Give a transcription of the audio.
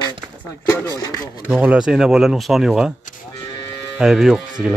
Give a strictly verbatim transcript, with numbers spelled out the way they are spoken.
Xudo xohlasa, ena bola nuqsoni yo'q, ha? Aybi yo'q sigirlar.